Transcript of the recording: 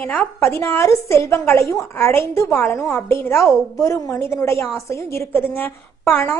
ஏன்னா 16 செல்வங்களையும் அடைந்து வாழணும் அப்படின்னு தான் ஒவ்வொரு மனிதனுடைய ஆசையும் இருக்குதுங்க. பணம்.